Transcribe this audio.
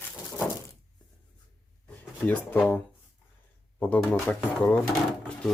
Jest to podobno taki kolor, który